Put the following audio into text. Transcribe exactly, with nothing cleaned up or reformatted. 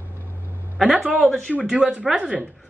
And that's all that she would do as a president.